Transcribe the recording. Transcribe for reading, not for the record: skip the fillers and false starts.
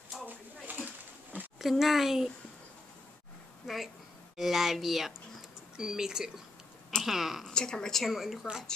Oh, good night. Good night. Night. Love you. Me too. Check out my channel in the garage.